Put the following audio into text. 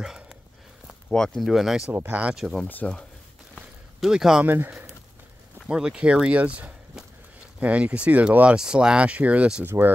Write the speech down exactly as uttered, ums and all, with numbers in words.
Walked into a nice little patch of them, so really common. More Liccarias. And you can see there's a lot of slash here. This is where